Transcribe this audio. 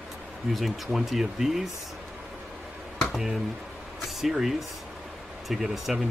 Using 20 of these in series to get a 70